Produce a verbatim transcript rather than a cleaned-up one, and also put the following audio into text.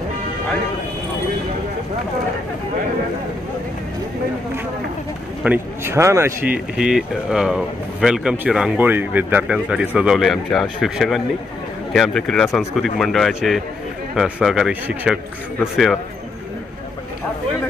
आणि छान अशी ही वेलकमची रांगोळी विद्यार्थ्यांसाठी सजवली आमच्या शिक्षकांनी. हे आमच्या क्रीडा सांस्कृतिक मंडळाचे सहकारी शिक्षक सदस्य.